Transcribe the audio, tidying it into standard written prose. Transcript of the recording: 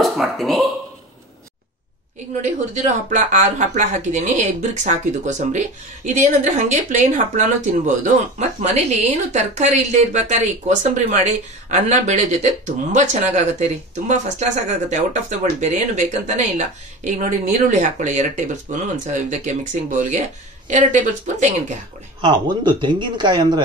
Roast ಮಾಡ್ತೀನಿ. ಈಗ ನೋಡಿ, ಹುರಿದಿರೋ ಹಪ್ಪಳ 6 ಹಪ್ಪಳ ಹಾಕಿದ್ದೀನಿ. ಇಬ್ರಿಗೆ ಸಾಕಿದ್ದು ಕೋಸಂಬರಿ. ಇದೇನಂದ್ರೆ ಹಂಗೆ ಪ್ಲೇನ್ ಹಪ್ಪಳನೂ ತಿನ್ಬೋದು. ಮತ್ ಮನೇಲಿ ಏನು ತರಕಾರಿ ಇಲ್ಲದೆ ಇರ್ಬೇಕಾದ್ರೆ ಈ ಕೋಸಂಬರಿ ಮಾಡಿ ಅನ್ನ ಬೇಳೆ ಜೊತೆ ತುಂಬಾ ಚೆನ್ನಾಗಾಗತ್ತೆ ರೀ. ತುಂಬಾ ಫಸ್ಟ್ ಕ್ಲಾಸ್ ಆಗುತ್ತೆ, out of the world, ಬೇರೆ ಏನು ಬೇಕಂತಾನೆ ಇಲ್ಲ. ಈಗ ನೋಡಿ, ನೀರುಳ್ಳಿ ಹಾಕೊಳ್ಳಿ 2 ಟೇಬಲ್ ಸ್ಪೂನ್. ಒಂದ್ ಇದಕ್ಕೆ ಮಿಕ್ಸಿಂಗ್ ಬೌಲ್ಗೆ 2 ಟೇಬಲ್ ಸ್ಪೂನ್ ತೆಂಗಿನಕಾಯಿ ಹಾಕೊಳ್ಳಿ. ಒಂದು ತೆಂಗಿನಕಾಯಿ ಅಂದ್ರೆ.